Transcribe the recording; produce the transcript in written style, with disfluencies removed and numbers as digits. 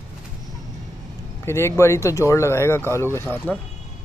फिर एक बारी तो जोड़ लगाएगा कालू के साथ ना।